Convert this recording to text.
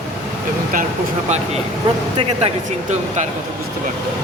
এবং তার পোষা পাখি প্রত্যেকে তাকে চিনত এবং তার কথা বুঝতে পারত।